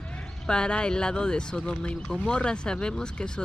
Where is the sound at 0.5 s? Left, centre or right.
Left.